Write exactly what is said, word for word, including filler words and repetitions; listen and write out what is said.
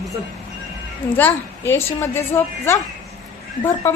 जा, एसी मध्ये झोप जा. भरपा.